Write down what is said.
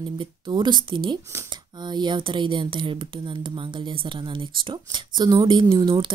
ನಿಮಗೆ ತೋರಿಸ್ತೀನಿ ಯಾವ ಥರ ಇದೆ ಅಂತ ಹೇಳಿಬಿಟ್ಟು ನಂದು ಮಾಂಗಲ್ಯ ಸರನ ನೆಕ್ಸ್ಟು. ಸೊ ನೋಡಿ, ನೀವು ನೋಡ್ತಾ.